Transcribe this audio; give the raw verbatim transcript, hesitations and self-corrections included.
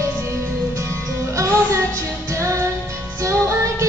You for all that you've done, so I.